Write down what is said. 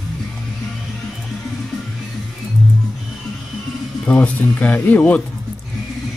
Простенькая. И вот.